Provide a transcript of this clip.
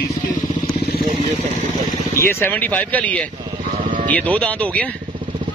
ये 75 का लिए है। ये दो दांत हो गए।